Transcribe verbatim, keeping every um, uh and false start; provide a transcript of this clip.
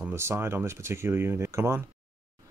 On the side on this particular unit come on.